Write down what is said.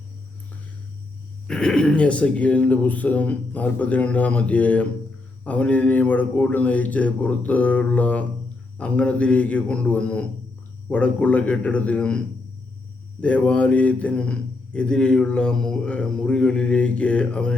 എസെക്കിയേലിന്റെ പുസ്തകം 42-ാം അധ്യായം. അവൻ എന്നെ വടക്കോട്ട് നയിച്ച് പുറത്തുള്ള അങ്കണത്തിലേക്ക് കൊണ്ടുവന്നു. വടക്കുള്ള കെട്ടിടത്തിനും ദേവാലയത്തിനും എതിരെയുള്ള മുറികളിലേക്ക് അവൻ.